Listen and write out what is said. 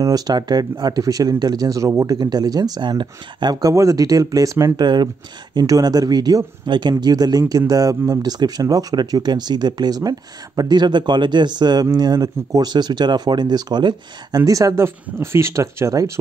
started artificial intelligence, robotic intelligence, and I have covered the detailed placement into another video. I can give the link in the description box so that you can see the placement. But these are the colleges, courses which are offered in this college, and these are the fee structure, right? So